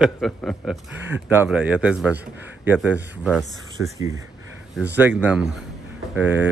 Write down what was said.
Dobra, ja też was wszystkich żegnam.